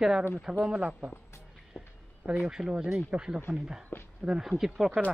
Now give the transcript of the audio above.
ꯇꯦꯔꯥꯔꯣꯝꯗ ꯊꯕꯛ ꯑꯃ ꯂꯥꯛꯄ, ꯑꯗ ꯌꯧꯁꯤꯜꯂꯛꯑꯣꯁꯤꯅ ꯌꯧꯁꯤꯜꯂꯛꯄꯅꯤꯗ꯫ ꯑꯗꯨꯅ ꯍꯪꯆꯤꯠ ꯄꯣꯠ ꯈꯔ꯫